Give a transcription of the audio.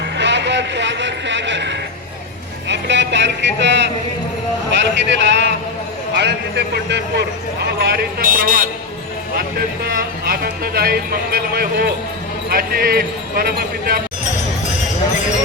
स्वागत, स्वागत, स्वागत. आपला पालखीतील हा आळंदी ते पंढरपूर हा वारीचा प्रवास अत्यंत आनंददायी, मंगलमय हो अशी परमपिता.